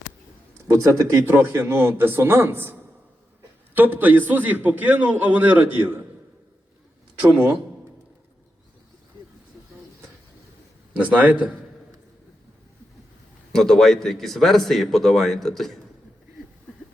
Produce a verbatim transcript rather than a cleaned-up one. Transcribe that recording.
Бо це такий трохи, ну, дисонанс. Тобто Ісус їх покинув, а вони раділи. Чому? Не знаєте? Ну, давайте якісь версії подавайте.